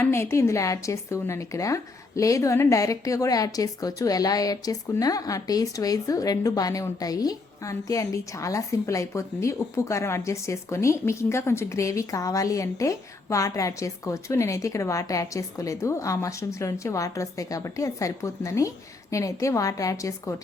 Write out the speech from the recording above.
అయితే ఇందులో యాడ్ చేస్తూ ఉన్నాను ఇక్కడ. లేదు అని డైరెక్ట్గా కూడా యాడ్ చేసుకోవచ్చు. ఎలా యాడ్ చేసుకున్నా ఆ టేస్ట్ వైజ్ రెండు బాగానే ఉంటాయి. అంతే అండి, చాలా సింపుల్ అయిపోతుంది. ఉప్పు కారం అడ్జస్ట్ చేసుకొని మీకు ఇంకా కొంచెం గ్రేవీ కావాలి అంటే వాటర్ యాడ్ చేసుకోవచ్చు. నేనైతే ఇక్కడ వాటర్ యాడ్ చేసుకోలేదు. ఆ మష్రూమ్స్లో నుంచి వాటర్ వస్తాయి కాబట్టి అది సరిపోతుందని నేనైతే వాటర్ యాడ్ చేసుకోవట్లేదు.